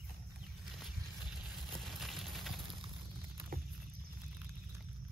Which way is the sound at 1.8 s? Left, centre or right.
Centre.